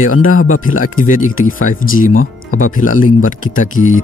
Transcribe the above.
Ynda haba phi la activate ïa kita ki 5G mo, haba phi la link bad kita ki